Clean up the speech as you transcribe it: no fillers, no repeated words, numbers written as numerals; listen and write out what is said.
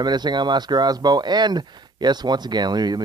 Reminiscing. I'm Oscar Osbo, and yes, once again, let me